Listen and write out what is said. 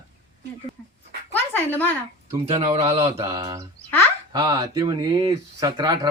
नाही, कोण सांगितलं मला? तुमचा नवरा आला होता. हा. हा, ते म्हणे 17-18.